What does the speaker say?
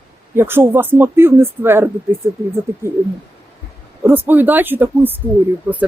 Якщо у вас мотив не ствердитися за такі, ну, розповідаючи таку історію про себе.